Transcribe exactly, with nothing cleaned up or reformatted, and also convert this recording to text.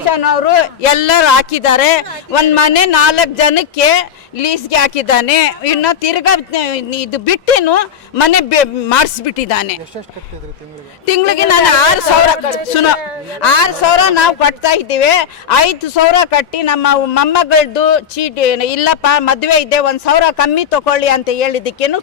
ಅವರು ಎಲ್ಲರೂ ಹಾಕಿದ್ದಾರೆ. ಒಂದ್ ಮನೆ ನಾಲ್ಕು ಜನಕ್ಕೆ ಲೀಸ್ಗೆ ಹಾಕಿದ್ದಾನೆ. ಇನ್ನು ತಿರ್ಗಾ ಇದು ಬಿಟ್ಟೇನು ಮನೆ ಮಾಡಿಸ್ಬಿಟ್ಟಿದ್ದಾನೆ. ತಿಂಗಳಿಗೆ ನಾನು ಆರು ಸಾವಿರ ಸುನೋ ಆರು ಸಾವಿರ ನಾವು ಕಟ್ತಾ ಇದ್ದೀವಿ. ಐದು ಸಾವಿರ ಕಟ್ಟಿ ನಮ್ಮ ಮೊಮ್ಮಗಳದ್ದು ಚೀಟಿ ಇಲ್ಲಪ್ಪ, ಮದುವೆ ಇದೆ, ಒಂದು ಸಾವಿರ ಕಮ್ಮಿ ತಗೊಳ್ಳಿ ಅಂತ ಹೇಳಿದ್ದಕ್ಕೇನು.